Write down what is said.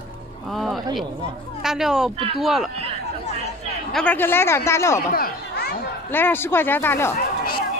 哦，还有吗？大料不多了，要不然给来点大料吧，来点10块钱大料。